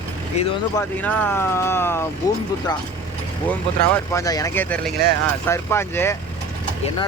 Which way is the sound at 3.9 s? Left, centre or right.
Centre.